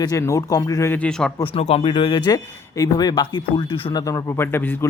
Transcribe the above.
গেছে, note complete হয়ে গেছে, শর্ট প্রশ্ন কমপ্লিট হয়ে গেছে। এইভাবে বাকি ফুল টিউশনটা তোমরা প্রোফাইলটা ভিজিট করলে।